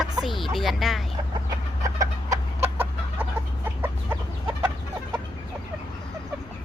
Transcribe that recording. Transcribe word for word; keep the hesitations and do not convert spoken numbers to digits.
สี่เดือนได้